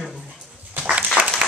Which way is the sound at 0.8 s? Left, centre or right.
Centre.